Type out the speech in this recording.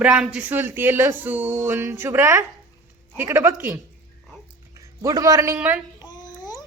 शुभ्रा आमची सोलतीये लसूण. शुभ्रा, इकडे बघ की. गुड मॉर्निंग म्हण.